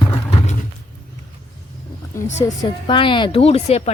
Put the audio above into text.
પાણી ધૂળ છે પણ.